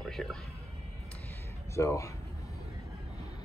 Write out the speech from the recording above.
Over here. So.